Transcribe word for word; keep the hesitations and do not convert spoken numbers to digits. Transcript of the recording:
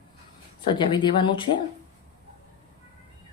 સજાવી દેવાનું છે.